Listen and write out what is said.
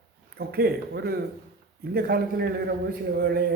Okay, ஒரு இந்த காலத்தில் எழுதுகிற போது சில வேளை.